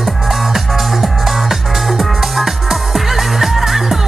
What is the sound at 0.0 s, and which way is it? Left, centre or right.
Music, centre.